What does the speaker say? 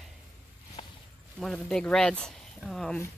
One of the big reds.